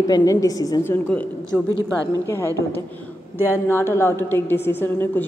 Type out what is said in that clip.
Independent decision. उनको जो भी डिपार्टमेंट के हेड होते हैं, they are not allowed to take decision, उन्हें कुछ।